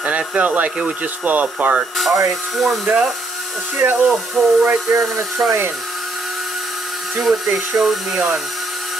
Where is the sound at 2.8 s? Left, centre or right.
Centre.